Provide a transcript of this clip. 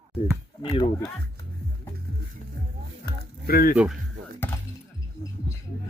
Мій родич. Привіт. Добре.